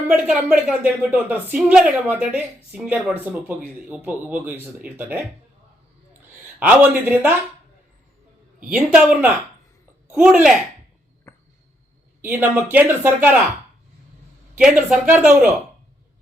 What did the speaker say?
ಅಂಬೇಡ್ಕರ್ ಅಂಬೇಡ್ಕರ್ ಅಂತ ಹೇಳ್ಬಿಟ್ಟು ಒಂಥರ ಸಿಂಗ್ಲರ್ ಮಾತಾಡಿ ಸಿಂಗ್ಲರ್ ವರ್ಡ್ಸನ್ನು ಉಪಯೋಗಿಸ ಇರ್ತಾನೆ. ಆ ಒಂದಿದ್ರಿಂದ ಇಂಥವ್ರನ್ನ ಕೂಡಲೇ ಈ ನಮ್ಮ ಕೇಂದ್ರ ಸರ್ಕಾರದವರು.